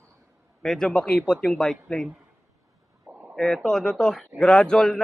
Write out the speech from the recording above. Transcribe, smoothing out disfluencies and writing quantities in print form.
Medyo makipot yung bike lane. Eto, ano to? Gradual.